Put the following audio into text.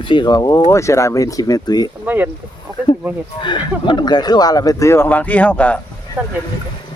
พี่ก็ว่าโอ้ยเสียดายบ่เห็นคลิปแม่ตุ้ย มันบ่เห็นมันก็สิบ่เห็น มันก็คือว่าล่ะแม่ตุ้ยบางที่เฮาก็ ท่านเห็นอยู่